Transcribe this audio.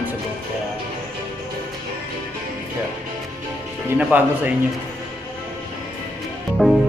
Ago. Kaya, hindi na bago sa inyo.